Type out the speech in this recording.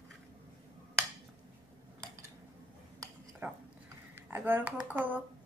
Pronto. Agora eu vou colocar.